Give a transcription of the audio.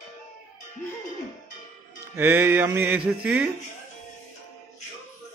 এই আমি এসেছি।